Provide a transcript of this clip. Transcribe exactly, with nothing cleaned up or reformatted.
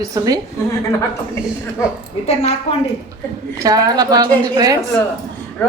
ఇస్తుంది. ఇద్దరు నాకోండి. చాలా బాగుంది ఫ్రెండ్స్.